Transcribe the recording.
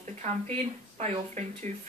The campaign by offering two.